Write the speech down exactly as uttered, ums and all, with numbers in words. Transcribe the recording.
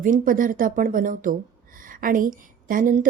नवीन पदार्थ आपण बनवतो आणि त्यानंतर.